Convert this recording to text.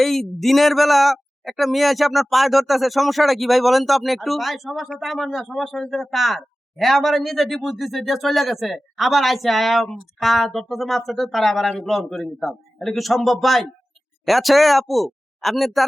এই দিনের বেলা একটা মেয়ে আছে আপনার পায়ে ধরতেছে, সমস্যাটা কি ভাই বলেন তো আপনি একটু। ভাই সমস্যা তো আমার না, সমস্যা হচ্ছে তার। হ্যাঁ আমার নিজে ডিভোর্স দিছে, দিয়ে চলে গেছে, আবার আইসে আয়া পা ধরতেছে মাপ চাইতে, তারা আবার আমি গ্রহণ করে নিতাম, এটা কি সম্ভব ভাই? আচ্ছা আপু, আপনি তার